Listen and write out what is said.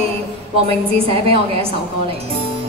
黃明志寫俾我嘅一首歌嚟嘅。